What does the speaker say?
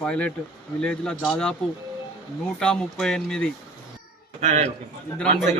Pilot విలేజ్లో దాదాపు 138 ఇందిరమ్మ.